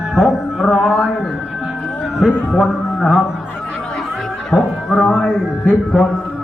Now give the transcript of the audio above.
610 คนนะครับ 610 คน